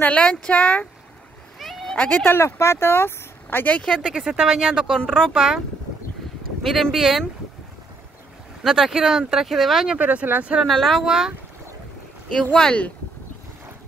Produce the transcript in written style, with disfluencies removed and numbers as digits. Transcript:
Una lancha. Aquí están los patos. Allá hay gente que se está bañando con ropa. Miren bien. No trajeron traje de baño, pero se lanzaron al agua. Igual.